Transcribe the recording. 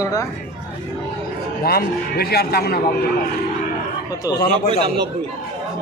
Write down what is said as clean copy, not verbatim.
দাম বেশি আর চাবো না বাবু। কত? 95 দাম, 90।